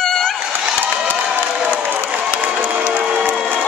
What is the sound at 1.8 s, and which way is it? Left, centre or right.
Crowd, right.